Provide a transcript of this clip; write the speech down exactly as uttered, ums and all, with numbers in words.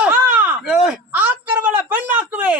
ஆ, ஏய். ஆக்கிரமல பெண்ணாக்குவேன்.